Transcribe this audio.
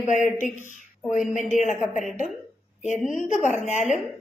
Biotic ഓയിൻമെന്റുകളൊക്കെ പുരട്ടും. എന്ത് പറഞ്ഞാലും.